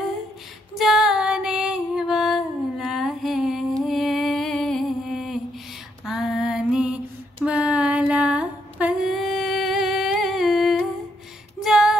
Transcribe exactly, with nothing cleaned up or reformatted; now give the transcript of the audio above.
जाने वाला है, आने वाला पल। जा।